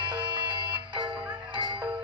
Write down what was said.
(no speech)